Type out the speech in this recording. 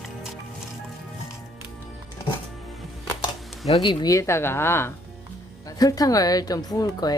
여기 위에다가 설탕을 좀 부을 거예요.